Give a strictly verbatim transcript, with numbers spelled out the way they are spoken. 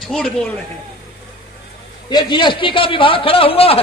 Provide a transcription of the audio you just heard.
झूठ बोल रहे हैं। ये G S T का विभाग खड़ा हुआ है।